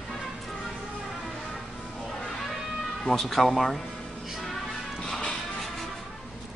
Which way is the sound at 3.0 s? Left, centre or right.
Centre.